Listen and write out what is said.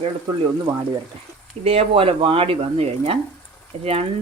വെളുത്തുള്ളി ഒന്ന് വാടി വരട്ടെ. ഇതേപോലെ വാടി വന്നു കഴിഞ്ഞാൽ 2